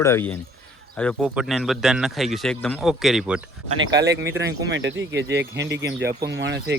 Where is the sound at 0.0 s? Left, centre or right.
Centre.